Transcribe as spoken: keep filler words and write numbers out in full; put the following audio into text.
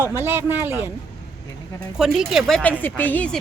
ออกมาแลกหน้าเหรียญ เหรียญนี้ก็ได้ คนที่เก็บไว้เป็น สิบ ปี